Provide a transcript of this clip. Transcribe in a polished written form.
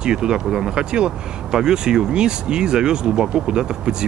Ее туда, куда она хотела, повез ее вниз и завез глубоко куда-то в подземелье.